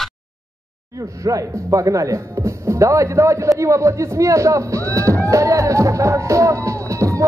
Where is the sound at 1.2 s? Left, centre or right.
Right.